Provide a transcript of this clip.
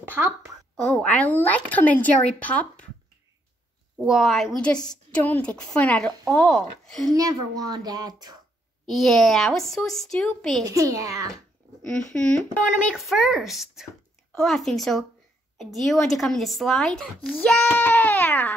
Pop. Oh, I like Tom and Jerry Pop. Why, we just don't take fun at all. We never want that. Yeah, I was so stupid. Yeah. Mm-hmm. I want to make first. Oh, I think so. Do you want to come in the slide? Yeah!